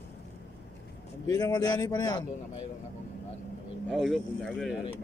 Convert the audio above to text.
Ang bilang wala yan pa niya. Plato na mayroon akong ano, Oh, yun, kunyari.